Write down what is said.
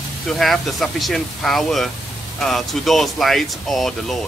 to have the sufficient power to those lights or the load.